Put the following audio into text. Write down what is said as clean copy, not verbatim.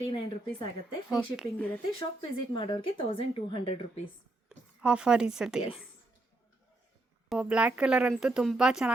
₹9 ಆಗುತ್ತೆ. Free shipping ಇರುತ್ತೆ. Shop visit ಮಾಡೋರಿಗೆ ₹1200. ಆಫರ್ ಈ ಸತಿ. ಬ್ಲ್ಯಾಕ್ ಕಲರ್ ಅಂತೂ ತುಂಬ ಚೆನ್ನಾಗಿ.